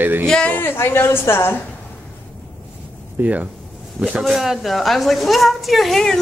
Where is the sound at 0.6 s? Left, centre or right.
Left.